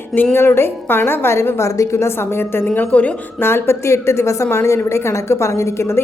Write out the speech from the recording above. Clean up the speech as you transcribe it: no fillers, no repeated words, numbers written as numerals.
നിങ്ങളുടെ പണവരവ് വർദ്ധിക്കുന്ന സമയത്ത് നിങ്ങൾക്കൊരു 48 ദിവസമാണ് ഞാനിവിടെ കണക്ക് പറഞ്ഞിരിക്കുന്നത്.